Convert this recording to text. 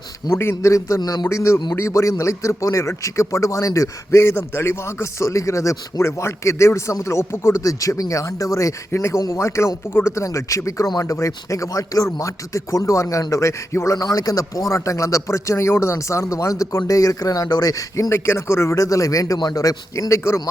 முடிவு பரியந்தம் நிலைத்திருப்பவனை ரட்சிக்கப்படுவான் என்று வேதம் தெளிவாக சொல்லுகிறது. உங்களுடைய வாழ்க்கையை தேவனுடைய சமூகத்தில் ஒப்பு கொடுத்து ஜெபிங்க. ஆண்டவரே, இன்னைக்கு உங்கள் வாழ்க்கையில ஒப்பு கொடுத்து நாங்கள் ஜெபிக்கிறோம் ஆண்டவரே. எங்கள் வாழ்க்கையில் ஒரு மாற்றத்தை கொண்டு வாங்க ஆண்டவரே. இவ்வளோ நாளைக்கு அந்த போராட்டங்கள், அந்த பிரச்சனையோடு நான் சார்ந்து வாழ்ந்து கொண்டே இருக்கிறேன் ஆண்டவரே. இன்றைக்கு எனக்கு ஒரு விடுதலை வேண்டும் ஆண்டவரே. இன்றைக்கு ஒரு